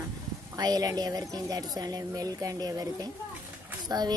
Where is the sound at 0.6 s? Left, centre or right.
Right.